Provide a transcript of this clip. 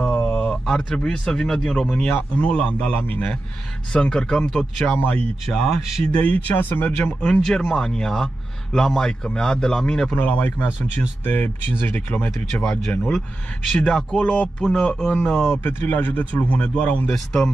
Ar trebui să vină din România în Olanda la mine, să încărcăm tot ce am aici și de aici să mergem în Germania la maică mea. De la mine până la maică mea sunt 550 de kilometri, ceva genul, și de acolo până în Petrila, județul Hunedoara, unde stăm.